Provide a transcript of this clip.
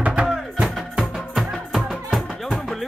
Ya membeli.